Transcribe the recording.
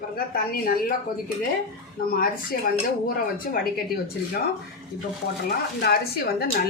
பாருங்க, தண்ணி நல்லா கொதிக்குது. நம்ம அரிசியை வந்து ஊற வச்சு வடிகட்டி வச்சுருக்கோம். இப்போ போட்டலாம். இந்த அரிசி வந்து நல்லா